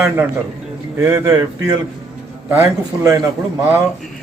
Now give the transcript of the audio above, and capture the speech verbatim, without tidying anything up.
Land అంటారు. ఏదైతే FTL tank full అయినప్పుడు మా.